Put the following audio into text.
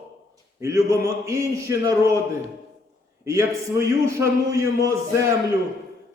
і любимо інші народи, і як свою шануємо землю.